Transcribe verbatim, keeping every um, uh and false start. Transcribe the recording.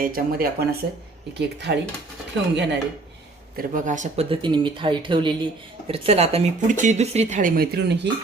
याच्यामध्ये आपण असं एक एक थाळी ठेवून घेणार आहे. तर बघा, अशा पद्धतीने मी थाळी ठेवलेली. तर चला, आता मी पुढची दुसरी थाळी मैत्रीण ही.